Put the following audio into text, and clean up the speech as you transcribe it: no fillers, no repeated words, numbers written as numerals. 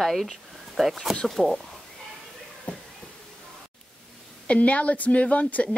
Page for extra support. And now let's move on to